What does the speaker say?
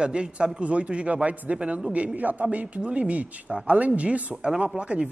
A gente sabe que os 8 GB, dependendo do game, já tá meio que no limite, tá? Além disso, ela é uma placa de